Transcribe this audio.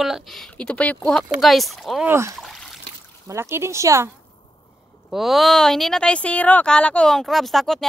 Ito pa yung kuha ko, guys. Oh. Malaki din siya. Oh, hindi na tayo zero. Akala ko ang crabs takot ni.